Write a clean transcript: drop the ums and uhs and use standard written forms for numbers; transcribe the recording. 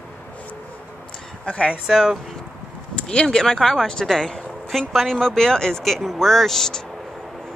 Okay, so yeah, I'm getting my car washed today. Pink Bunny Mobile is getting washed.